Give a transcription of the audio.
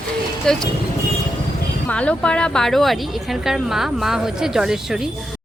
তো মালোপাড়া বারোয়ারি, এখানকার মা হচ্ছে জলেশ্বরী।